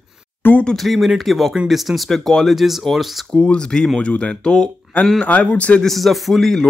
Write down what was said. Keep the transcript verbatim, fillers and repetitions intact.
To to three minute के walking distance पे colleges और स्कूल्स भी मौजूद हैं। तो and I would say this is a fully।